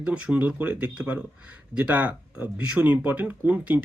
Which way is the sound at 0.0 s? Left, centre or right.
Centre.